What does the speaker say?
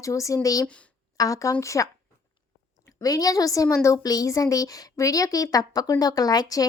చూసింది ఆకాంక్ష. వీడియో చూసే ముందు ప్లీజ్ అండి, వీడియోకి తప్పకుండా ఒక లైక్ చేయండి.